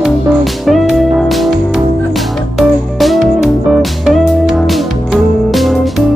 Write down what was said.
(no speech)